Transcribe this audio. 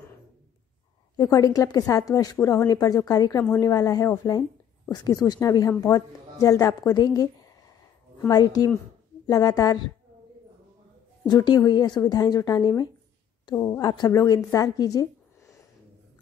Recording club के 7 वर्ष पूरा होने पर जो कार्यक्रम होने वाला है ऑफलाइन, उसकी सूचना भी हम बहुत जल्द आपको देंगे। हमारी टीम लगातार जुटी हुई है सुविधाएं जुटाने में, तो आप सब लोग इंतज़ार कीजिए।